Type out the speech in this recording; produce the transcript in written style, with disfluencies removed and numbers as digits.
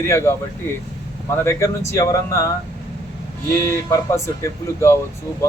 area కాబట్టి మన దగ్గర నుంచి ఎవరన్నా ఏ పర్పస్ టెంపుల్కి కావచ్చు,